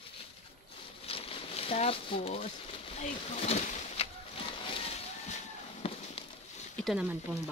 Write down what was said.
Tapos, ay ko. Ito naman pong